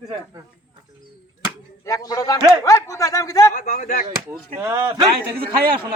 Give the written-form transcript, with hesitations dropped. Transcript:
এক ফোঁটা দাম ওই কোথায় দাম কি? ভাই, কিছু খাই আসো না।